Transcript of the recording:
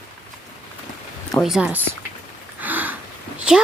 Ой, зараз. Я